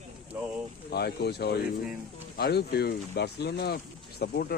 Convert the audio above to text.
Hello. Hi coach, how are you? Are you Barcelona supporter?